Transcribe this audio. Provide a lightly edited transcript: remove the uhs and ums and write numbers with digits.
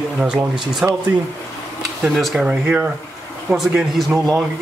And as long as he's healthy. Then this guy right here, once again, he's no longer